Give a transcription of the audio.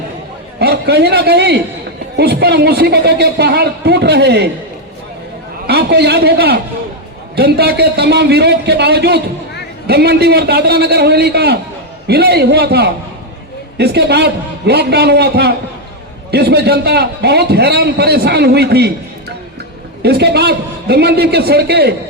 और कहीं ना कहीं उस पर मुसीबतों के पहाड़ टूट रहे हैं। आपको याद होगा, जनता के तमाम विरोध के बावजूद दमन दीव और दादरा नगर हवेली का विलय हुआ था। इसके बाद लॉकडाउन हुआ था, जिसमें जनता बहुत हैरान परेशान हुई थी। इसके बाद दमन दीव के सड़कें।